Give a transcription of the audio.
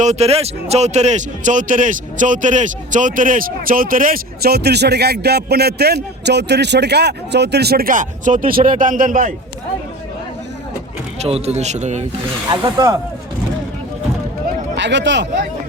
34, 34, 34, 34, 34, 34, 3400 টাকা, 1, 2, 2.75, 3400 টাকা, 3400 টাকা, 3400 টাকা টান দেন ভাই। 3400 টাকা বিক্রি হলো। আগত আগত।